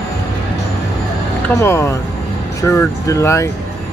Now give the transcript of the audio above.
Come on, Sugar Delight.